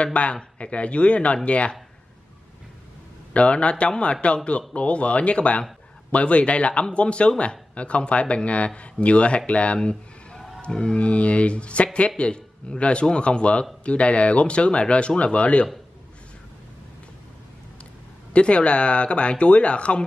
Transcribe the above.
Trên bàn hoặc là dưới nền nhà để nó chống mà trơn trượt đổ vỡ nhé các bạn. Bởi vì đây là ấm gốm sứ mà, không phải bằng nhựa hoặc là sắt thép gì, rơi xuống là không vỡ, chứ đây là gốm sứ mà rơi xuống là vỡ liền. Tiếp theo là các bạn chú ý là không.